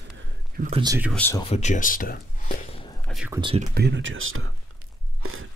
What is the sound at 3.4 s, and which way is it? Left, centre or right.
Speech, centre.